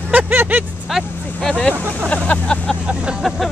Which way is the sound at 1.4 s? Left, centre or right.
Centre.